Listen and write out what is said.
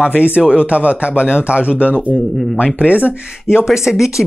Uma vez eu estava trabalhando, estava ajudando uma empresa e eu percebi que